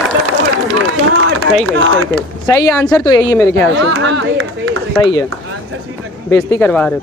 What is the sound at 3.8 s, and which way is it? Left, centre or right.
Speech, right.